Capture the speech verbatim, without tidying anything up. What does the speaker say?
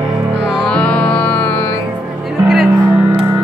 Ay, nu cred.